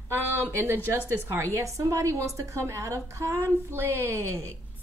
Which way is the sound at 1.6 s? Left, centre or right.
Right.